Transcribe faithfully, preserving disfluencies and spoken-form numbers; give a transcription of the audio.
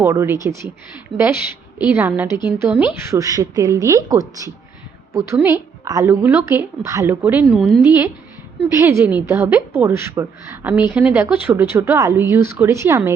বড় রেখেছি। ব্যাস, এই রান্নাটা কিন্তু আমি সর্ষের তেল দিয়েই করছি। প্রথমে আলুগুলোকে ভালো করে নুন দিয়ে ভেজে নিতে হবে পরস্পর। আমি এখানে দেখো ছোটো ছোটো আলু ইউজ করেছি। আমি।